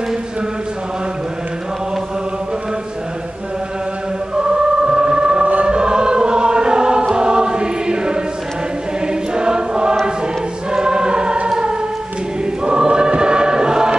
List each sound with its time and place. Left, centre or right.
4.4 s choir: right
5.4 s choir: right
5.7 s choir: right
11.4 s music: right
12.6 s choir: right